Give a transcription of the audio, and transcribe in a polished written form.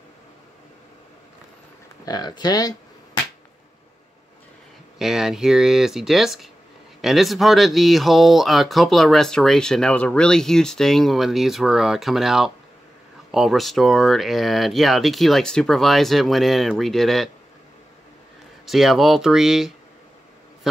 Okay. And here is the disc. And this is part of the whole Coppola restoration. That was a really huge thing when these were coming out, all restored. And yeah, I think he like supervised it, went in and redid it. So you have all three.